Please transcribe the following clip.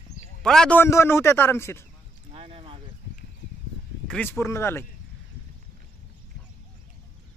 पळा, दोन दोन होत्यात आरामशीर. नाही नाही, मागे. क्रीज पूर्ण झालंय.